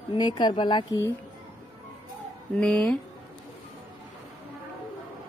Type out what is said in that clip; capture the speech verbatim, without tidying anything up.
ने करबला की ने।